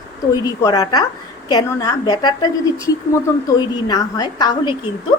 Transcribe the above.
তৈরি করাটা, কেননা ব্যাটারটা যদি ঠিক মতন তৈরি না হয় তাহলে কিন্তু